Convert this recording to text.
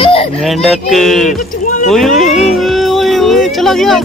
मेंढक। ओए, ओए, ओए, ओए, ओए, चला गया।